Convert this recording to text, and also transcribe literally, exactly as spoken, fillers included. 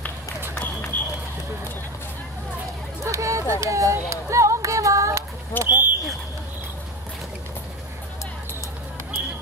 It's okay, it's okay. Play home game ah.